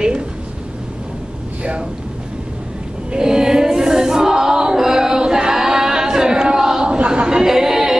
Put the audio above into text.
Go. It's a small world after all.